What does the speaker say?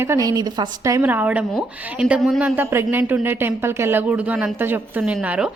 నేను ఇది first time రావడము. ఇంతకుముందు అంతా ప్రెగ్నెంట్ ఉండే టెంపుల్కి వెళ్ళకూడదు అని అంతా చెప్తున్నారు.